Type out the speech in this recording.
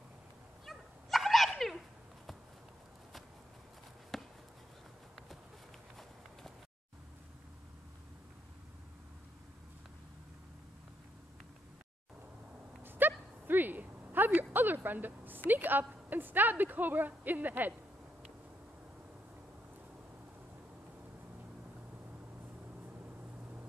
Lekker nu! Step 3. Have your other friend sneak up and stab the cobra in the head.